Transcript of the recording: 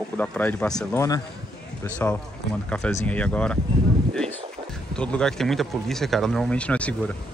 Pouco da praia de Barcelona. O pessoal tomando cafezinho aí agora. E é isso. Todo lugar que tem muita polícia, cara, normalmente não é seguro.